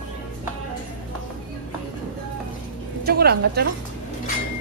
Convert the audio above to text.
이쪽으로 안 갔잖아?